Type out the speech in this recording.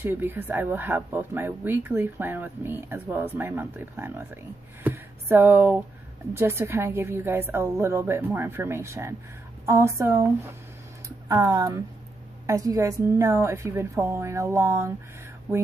Because I will have both my weekly plan with me as well as my monthly plan with me. So just to kind of give you guys a little bit more information. Also, as you guys know, if you've been following along, we